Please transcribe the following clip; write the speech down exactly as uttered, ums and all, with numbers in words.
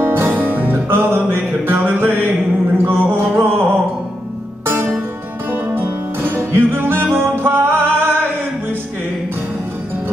And the other make your belly lame and go wrong. You can live on pie and whiskey.